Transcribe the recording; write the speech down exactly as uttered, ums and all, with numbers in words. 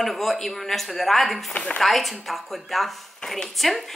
Ponovo imam nešto da radim sa Batajićem, tako da krećem.